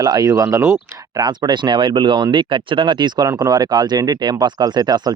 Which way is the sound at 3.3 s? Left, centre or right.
Right.